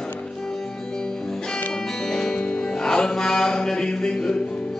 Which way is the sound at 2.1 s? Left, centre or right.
Centre.